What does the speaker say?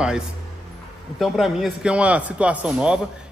Então, para mim, essa aqui é uma situação nova.